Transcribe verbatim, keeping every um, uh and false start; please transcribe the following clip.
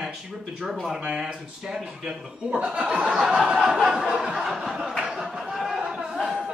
She ripped the gerbil out of my ass and stabbed it to death with a fork.